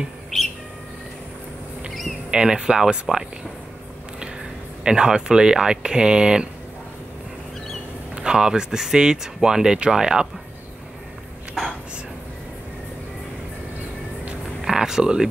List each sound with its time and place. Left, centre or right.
2.3 s speech: centre
4.8 s speech: centre
8.2 s speech: centre
11.6 s speech: centre
14.6 s a sound: centre